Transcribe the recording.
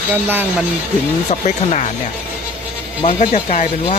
ด้านล่างมันถึงสเปคขนาดเนี่ย มันก็จะกลายเป็นว่า